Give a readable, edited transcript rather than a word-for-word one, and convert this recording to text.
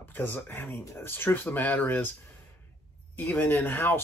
Because, I mean, the truth of the matter is, even in-house,